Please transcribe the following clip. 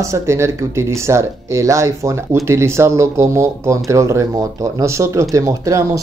Vas a tener que utilizar el iPhone, utilizarlo como control remoto. Nosotros te mostramos.